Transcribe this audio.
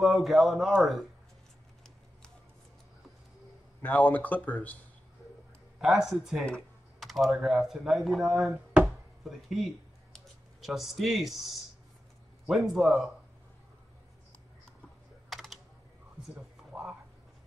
Gallinari. Now on the Clippers. Acetate autograph to 99 for the Heat. Justise Winslow. It's like a block.